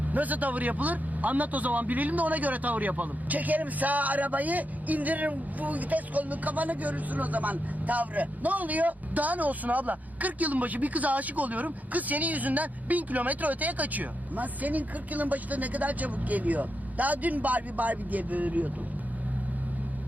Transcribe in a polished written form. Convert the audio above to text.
Nasıl tavır yapılır? Anlat o zaman, bilelim de ona göre tavır yapalım. Çekerim sağa arabayı, indiririm bu vites kolunu kafana, görürsün o zaman tavrı. Ne oluyor? Daha ne olsun abla? 40 yılın başı bir kıza aşık oluyorum. Kız senin yüzünden 1000 kilometre öteye kaçıyor. Ama senin 40 yılın başında ne kadar çabuk geliyor. Daha dün Barbie Barbie diye böğürüyordun.